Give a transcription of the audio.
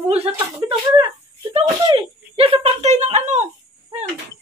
Sa takbo. Bitaw mo na. Bitaw mo na eh. Yan sa pantay ng ano. Ayan.